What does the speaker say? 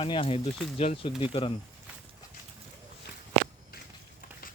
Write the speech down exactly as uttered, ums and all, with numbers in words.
पाणी आहे, दूषित जल शुद्धीकरण.